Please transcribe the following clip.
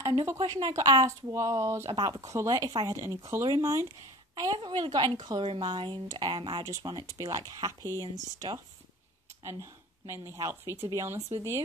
Another question I got asked was about the colour, if I had any colour in mind. I haven't really got any colour in mind. I just want it to be like happy and stuff, and mainly healthy, to be honest with you.